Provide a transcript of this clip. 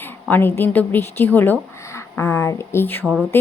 অনেক দিন তো বৃষ্টি হলো, আর এই শরতের।